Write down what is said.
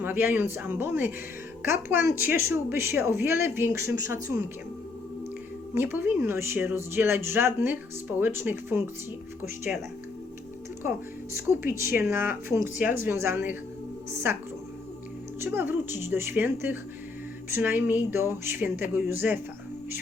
Przemawiając ambony, kapłan cieszyłby się o wiele większym szacunkiem. Nie powinno się rozdzielać żadnych społecznych funkcji w kościele, tylko skupić się na funkcjach związanych z sakrum. Trzeba wrócić do świętych, przynajmniej do świętego Józefa.